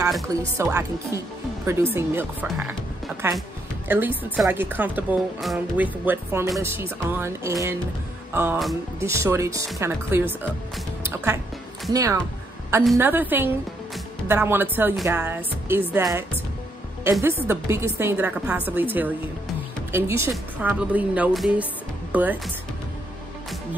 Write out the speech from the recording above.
So I can keep producing milk for her, okay? At least until I get comfortable with what formula she's on and this shortage kind of clears up, okay? Now, another thing that I want to tell you guys is that, and this is the biggest thing that I could possibly tell you, and you should probably know this, but